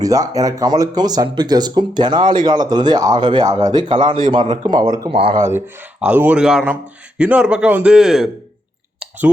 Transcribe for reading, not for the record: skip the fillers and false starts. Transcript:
தான். எனக்கு கமலுக்கும் சன் பிக்சர்ஸுக்கும் தெனாலி காலத்துலேருந்தே ஆகவே ஆகாது. கலாநிதி மாறனுக்கும் அவருக்கும் ஆகாது. அது ஒரு காரணம். இன்னொரு பக்கம் வந்து